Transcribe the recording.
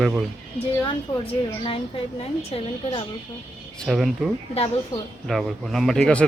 বলেন। 01409597244। 72 44। 44 number ঠিক আছে।